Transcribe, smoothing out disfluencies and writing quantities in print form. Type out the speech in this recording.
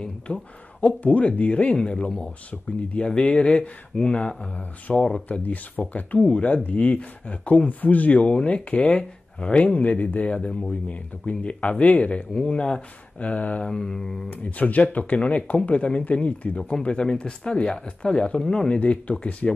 Oppure di renderlo mosso, quindi di avere una sorta di sfocatura, di confusione che rende l'idea del movimento, quindi avere il soggetto che non è completamente nitido, completamente stagliato, non è detto che sia